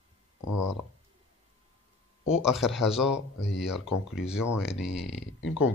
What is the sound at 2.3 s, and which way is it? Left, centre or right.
Speech, centre.